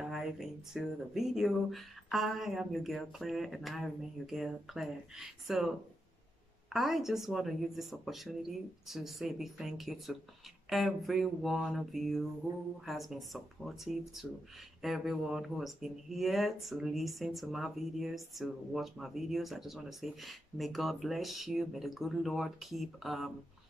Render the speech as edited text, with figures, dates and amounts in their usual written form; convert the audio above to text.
Dive into the video. I am your girl Claire, and I remain your girl Claire. So I just want to use this opportunity to say a big thank you to every one of you who has been supportive, to everyone who has been here to listen to my videos, to watch my videos. I just want to say, may God bless you. May the good Lord keep